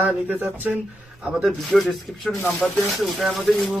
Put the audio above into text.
নিতে চাচ্ছেন আমাদের ভিডিও ডেসক্রিপশনে নাম্বার দেওয়া আছে, ওটাই আমাদের ইমো।